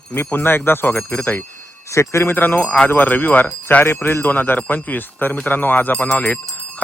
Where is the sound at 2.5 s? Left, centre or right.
Centre.